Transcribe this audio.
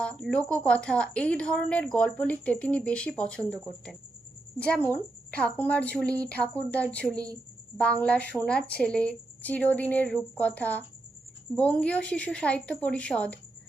লোককথা এই ধরনের গল্প লিখতে তিনি বেশি পছন্দ করতেন। যেমন ঠাকুমার ঝুলি, ঠাকুরদার ঝুলি, বাংলার সোনার ছেলে, চিরদিনের রূপকথা, বঙ্গীয় শিশু সাহিত্য পরিষদ।